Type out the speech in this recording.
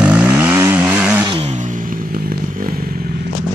(no speech)